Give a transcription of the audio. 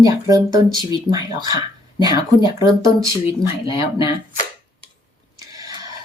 อยากเริ่มต้นชีวิตใหม่แล้วค่ะนะคะคุณอยากเริ่มต้นชีวิตใหม่แล้วนะ